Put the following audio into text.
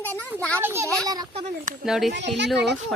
ನೋಡಿ ಇಲ್ಲೂ.